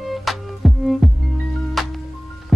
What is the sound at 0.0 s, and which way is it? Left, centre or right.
Music, centre.